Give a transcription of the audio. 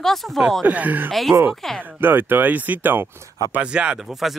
Negócio volta. É isso que eu quero. Não, então é isso então. Rapaziada, vou fazer